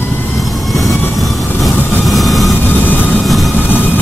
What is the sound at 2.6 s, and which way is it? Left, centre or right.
Vehicle, left.